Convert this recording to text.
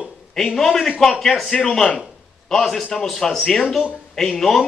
em nome de qualquer ser humano. Nós estamos fazendo em nome